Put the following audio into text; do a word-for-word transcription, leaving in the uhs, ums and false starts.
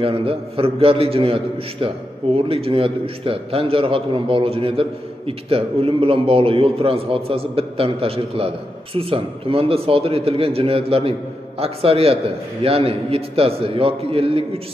Firibgarlik jinoyati uchta, o'g'irlik jinoyati uchta, tan jarohati bilan bog'liq jinoyatlar ikkita, o'lim bilan bog'liq yo'l transport hodisasi bittani tashkil qiladi. Xususan, tumanda sodir etilgan jinoyatlarning aksariyati, ya'ni yettitasi yoki ellik uch.